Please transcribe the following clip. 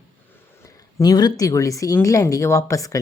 ನಿವೃತ್ತಿಗೊಳಿಸಿ ಇಂಗ್ಲೆಂಡಿಗೆ ವಾಪಸ್.